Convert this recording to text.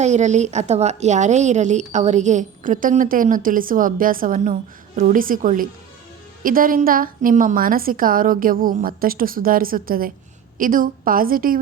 ಇರಲಿ ಅಥವಾ ಯಾರೇ ಇರಲಿ, ಅವರಿಗೆ ಕೃತಜ್ಞತೆಯನ್ನು ತಿಳಿಸುವ ಅಭ್ಯಾಸವನ್ನು ರೂಢಿಸಿಕೊಳ್ಳಿ. ಇದರಿಂದ ನಿಮ್ಮ ಮಾನಸಿಕ ಆರೋಗ್ಯವು ಮತ್ತಷ್ಟು ಸುಧಾರಿಸುತ್ತದೆ. ಇದು ಪಾಸಿಟಿವ್.